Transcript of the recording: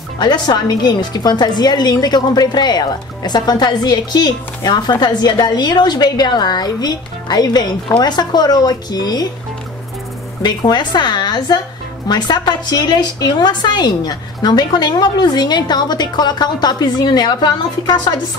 Olha só, amiguinhos, que fantasia linda que eu comprei pra ela. Essa fantasia aqui é uma fantasia da Little Baby Alive. Aí vem com essa coroa aqui, vem com essa asa, umas sapatilhas e uma sainha. Não vem com nenhuma blusinha, então eu vou ter que colocar um topzinho nela pra ela não ficar só de